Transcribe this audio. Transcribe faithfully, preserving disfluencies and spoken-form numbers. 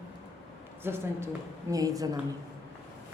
Zostań tu, nie idź za nami.